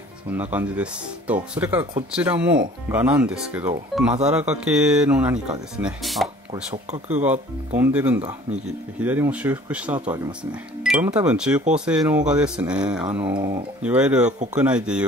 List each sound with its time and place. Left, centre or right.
0.3 s speech: centre
6.5 s speech: centre
7.1 s speech: centre
8.2 s speech: centre
9.0 s speech: centre